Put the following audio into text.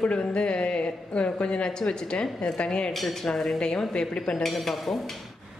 இப்படி வந்து கொஞ்சம் நச்சு வச்சுட்டேன். இதை தனியாக எடுத்து வச்சிடலாம். அது ரெண்டையும் இப்போ எப்படி பண்ணுறதுன்னு பார்ப்போம்.